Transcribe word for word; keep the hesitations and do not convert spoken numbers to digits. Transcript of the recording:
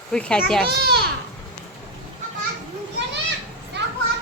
ભૂખ્યા થયા.